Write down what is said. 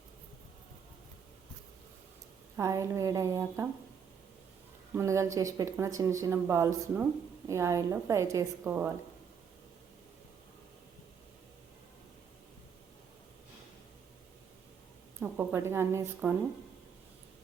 Oil వేడయ్యాక ముందుగా చేసి పెట్టుకున్న చిన్న చిన్న బాల్స్ను ఈ ఆయిల్లో ఫ్రై చేసుకోవాలి. ఒక్కొక్కటిగా అన్నీ వేసుకొని.